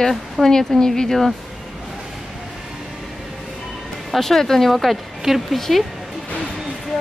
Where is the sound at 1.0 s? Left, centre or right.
Centre.